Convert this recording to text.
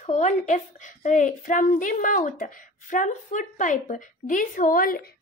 Hole if from the mouth, from food pipe. This hole.